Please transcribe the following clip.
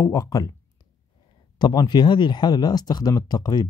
أو أقل. طبعا في هذه الحالة لا أستخدم التقريب.